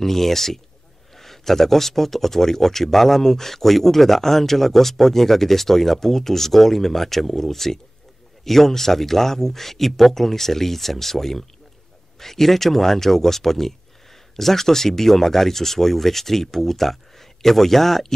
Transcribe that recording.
Nijesi. Tada Gospod otvori oči Balamu, koji ugleda anđela Gospodnjega gdje stoji na putu s golim mačem u ruci. I on savi glavu i pokloni se licem svojim. I reče mu anđeo Gospodnji: Zašto si bio magaricu svoju već tri puta? Evo ja i